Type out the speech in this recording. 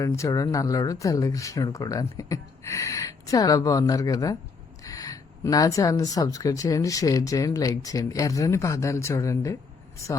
చూడండి, నల్లోడు తెల్ల కృష్ణుడు కూడా చాలా బాగున్నారు కదా. నా ఛానల్ సబ్స్క్రైబ్ చేయండి, షేర్ చేయండి, లైక్ చేయండి. ఎర్రని పాదాలు చూడండి.